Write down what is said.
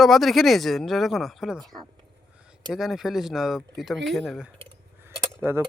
বাদ রেখে নিয়েছে, এটা রেখো না, ফেলে দাও। এখানে ফেলিস না, প্রীতম খেয়ে নেবে। তো।